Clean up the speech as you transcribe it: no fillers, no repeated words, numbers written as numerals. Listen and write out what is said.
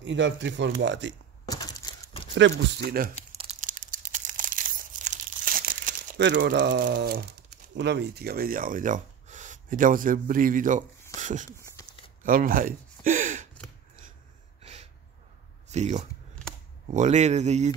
In altri formati. Tre bustine. Per ora una mitica, vediamo, vediamo. Vediamo se il brivido. Ormai. Figo. Volere degli.